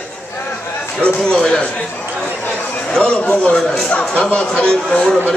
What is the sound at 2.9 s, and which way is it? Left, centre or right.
Speech, centre.